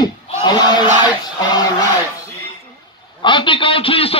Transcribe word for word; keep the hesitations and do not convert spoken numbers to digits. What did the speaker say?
Our rights, our rights. Article three.